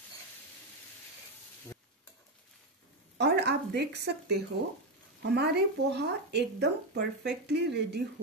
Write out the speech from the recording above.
और आप देख सकते हो हमारे पोहा एकदम परफेक्टली रेडी।